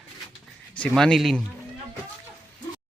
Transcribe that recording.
Si Manilyn.